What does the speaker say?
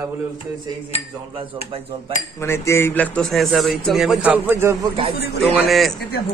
খাবলৈ ওলাইছে এই যে জলপাই জলপাই জলপাই, মানে এতিয়া এইবিলাকতো চাই আছে আৰু এইখিনি আমি খাম। তো মানে।